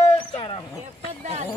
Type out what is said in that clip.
Cara.